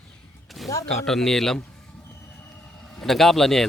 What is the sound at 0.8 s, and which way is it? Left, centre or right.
Speech, centre.